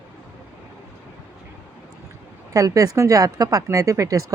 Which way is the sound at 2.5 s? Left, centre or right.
Right.